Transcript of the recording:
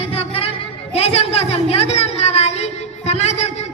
ప్రతి ఒక్కరం దేశం కోసం యోధులం కావాలి. సమాజం.